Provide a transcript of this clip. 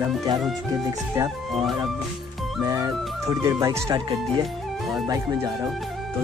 हम तैयार हो चुके हैं, देख सकते हैं आप। और अब मैं थोड़ी देर बाइक स्टार्ट कर दी है और बाइक में जा रहा हूँ। तो।